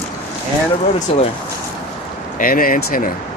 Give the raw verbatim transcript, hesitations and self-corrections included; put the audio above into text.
And a rototiller. And an antenna.